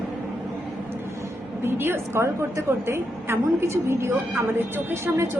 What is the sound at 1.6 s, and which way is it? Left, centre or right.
A woman's voice, right.